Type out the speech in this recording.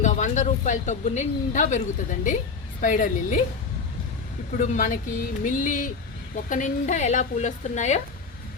100 రూపాయల టబ్బు నిండా పెరుగుతుందండి స్పైడర్ లిల్లీ. ఇప్పుడు మనకి మిల్లీ మొక్క నిండా ఎలా పూలు వస్తున్నాయో.